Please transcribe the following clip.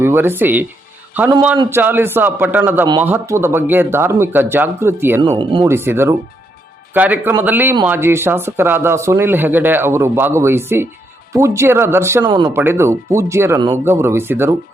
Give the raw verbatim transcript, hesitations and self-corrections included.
ವಿವರಿಸಿ ಹನುಮಾನ್ ಚಾಲೀಸ ಪಠಣದ ಮಹತ್ವದ ಬಗ್ಗೆ ಧಾರ್ಮಿಕ ಜಾಗೃತಿಯನ್ನು ಮೂಡಿಸಿದರು. ಕಾರ್ಯಕ್ರಮದಲ್ಲಿ ಮಾಜಿ ಶಾಸಕರಾದ ಸುನಿಲ್ ಹೆಗಡೆ ಅವರು ಭಾಗವಹಿಸಿ ಪೂಜ್ಯರ ದರ್ಶನವನ್ನು ಪಡೆದು ಪೂಜ್ಯರನ್ನು ಗೌರವಿಸಿದರು.